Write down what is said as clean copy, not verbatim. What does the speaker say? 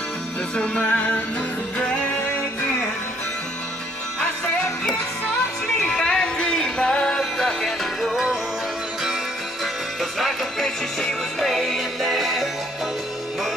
'Cause her mind was dragging. I said, get some sleep and dream of rock and roll. 'Cause like a picture she was laying there.